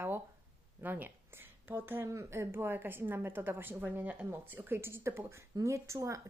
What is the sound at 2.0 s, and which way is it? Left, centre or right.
Speech, right.